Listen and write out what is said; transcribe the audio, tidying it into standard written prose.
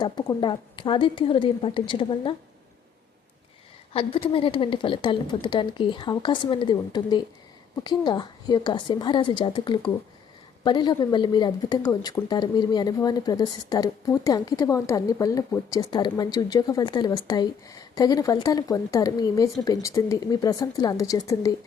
తప్పకుండా ఆదిత్య హృదయం పఠించడం వలన అద్భుతమైనటువంటి ఫలితాలను పొందడానికి అవకాశం అనేది ఉంటుంది. ముఖ్యంగా ఈ యొక్క సింహరాశి జాతకులకు పనిలో మిమ్మల్ని మీరు అద్భుతంగా ఉంచుకుంటారు. మీరు మీ అనుభవాన్ని ప్రదర్శిస్తారు. పూర్తి అంకితభావంతో అన్ని పనులను పూర్తి చేస్తారు. మంచి ఉద్యోగ ఫలితాలు వస్తాయి. తగిన ఫలితాలను పొందుతారు. మీ ఇమేజ్ను పెంచుతుంది. మీ ప్రశంసలు అందజేస్తుంది.